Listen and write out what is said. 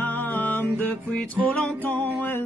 Depuis trop longtemps.